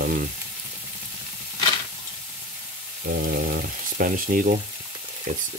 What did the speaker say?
Spanish needle. It's